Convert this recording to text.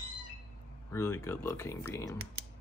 Really good looking beam.